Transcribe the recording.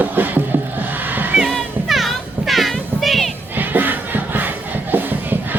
1 2 3 4